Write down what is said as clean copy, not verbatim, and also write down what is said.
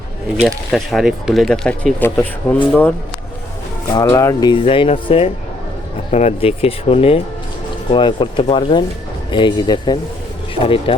এই যে একটা শাড়ি খুলে দেখাচ্ছি, কত সুন্দর কালার ডিজাইন আছে, আপনারা দেখে শুনে ক্রয় করতে পারবেন। এই যে দেখেন শাড়িটা।